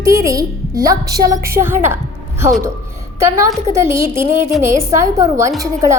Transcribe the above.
ತೀರಿ ಲಕ್ಷ ಲಕ್ಷ ಹಣ. ಹೌದು, ಕರ್ನಾಟಕದಲ್ಲಿ ದಿನೇ ದಿನೇ ಸೈಬರ್ ವಂಚನೆಗಳ